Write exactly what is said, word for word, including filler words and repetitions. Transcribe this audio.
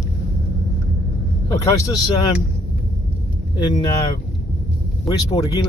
Well, coasters, um, in uh, Westport again.